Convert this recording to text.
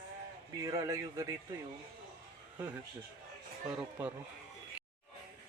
Bira lang yung ganito yung. Paro-paro.